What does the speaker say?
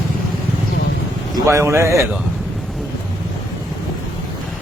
ယူပါယုံလဲအဲ့သွား။